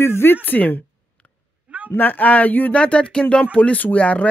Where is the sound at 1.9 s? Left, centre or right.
Left.